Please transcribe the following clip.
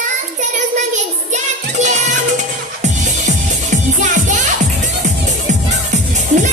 Chcę rozmawiać z dziadkiem. Dziadek?